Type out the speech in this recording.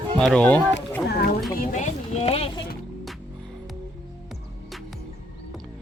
바로. 자, 우리 맨 위에.